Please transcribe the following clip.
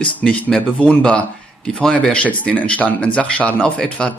Ist nicht mehr bewohnbar. Die Feuerwehr schätzt den entstandenen Sachschaden auf etwa